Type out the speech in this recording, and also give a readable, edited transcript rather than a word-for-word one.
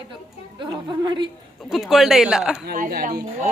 ಕುತ್ಕೊಳ್ದೇ ಇಲ್ಲ.